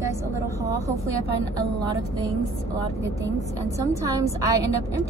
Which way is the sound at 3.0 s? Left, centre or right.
Centre.